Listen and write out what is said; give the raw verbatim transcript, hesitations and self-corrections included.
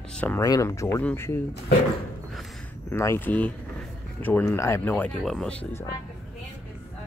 Some random Jordan shoes. Nike, Jordan. I have no idea what most of these are.